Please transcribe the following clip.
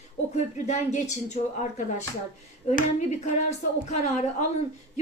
O köprüden geçin arkadaşlar. Önemli bir kararsa o kararı alın.